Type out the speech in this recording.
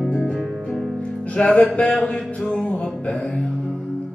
J'avais perdu tout repère.